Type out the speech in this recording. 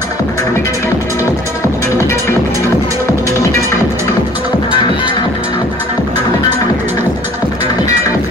(no speech)